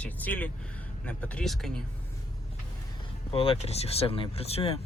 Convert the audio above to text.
Всі цілі, не потріскані. По електриці все в неї працює.